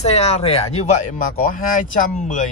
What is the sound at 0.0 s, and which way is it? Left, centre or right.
Speech, left.